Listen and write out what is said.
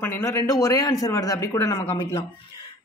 பண்ணிடணும். ரெண்டும் ஒரே ஆன்சர் வருது அப்படி கூட நம்ம காமிக்கலாம்.